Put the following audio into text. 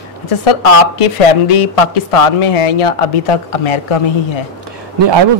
अच्छा सर, आपकी फैमिली पाकिस्तान में है या अभी तक अमेरिका में ही है? नहीं, I was.